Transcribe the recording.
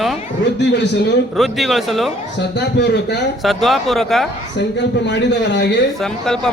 ವೃದ್ಧಿಗೊಳಿಸಲು ವೃದ್ಧಿಗೊಳಿಸಲು ಶ್ರದ್ಧಾಪೂರ್ವಕ ಸದ್ವಾಪೂರ್ವಕ ಸಂಕಲ್ಪ ಮಾಡಿದವರಾಗಿ ಸಂಕಲ್ಪ.